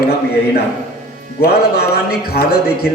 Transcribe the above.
येईना. ग्वाल बालांनी खालं देखील.